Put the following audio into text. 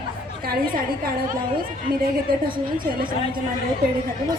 काळी साडी, काळा ब्लाऊज, मिऱ्या घेते ठसवून, शैलेशरावांच्या मांडीवर पेढे खाते.